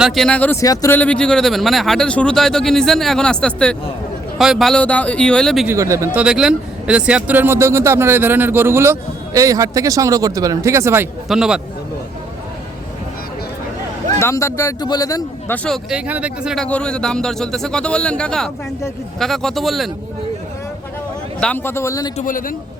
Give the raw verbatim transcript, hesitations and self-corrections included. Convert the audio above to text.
আর কেনা গরু ছিয়াত্তর হলে বিক্রি করে দেবেন, মানে হাটের শুরুতে হয়তো কিনেছেন, এখন আস্তে আস্তে হয় ভালো দাম ই হইলে বিক্রি করে দেবেন। তো দেখলেন এই যে ছিয়াত্তরের মধ্যেও কিন্তু আপনারা এই ধরনের গরুগুলো এই হাট থেকে সংগ্রহ করতে পারেন। ঠিক আছে ভাই, ধন্যবাদ। দাম দরটা একটু বলে দেন। দর্শক এইখানে দেখতেছেন এটা গরু, এই যে দাম দর চলতেছে। কত বললেন কাকা? কাকা কত বললেন? দাম কত বললেন একটু বলে দেন।